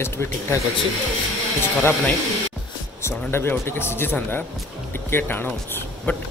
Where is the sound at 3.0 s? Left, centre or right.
Left.